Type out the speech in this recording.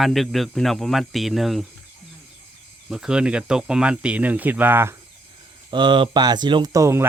มาณดึกๆ พี่น้อง ประมาณตี 1 เมื่อคืนนี่ก็ตกประมาณตี 1 คิดว่าปลาสิลงโต่งหล